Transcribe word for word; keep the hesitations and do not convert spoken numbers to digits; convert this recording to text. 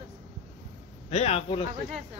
এই আগত আছে। আগতে আছে।